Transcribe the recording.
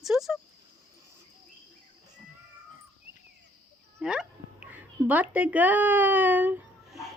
Susu. Birthday girl.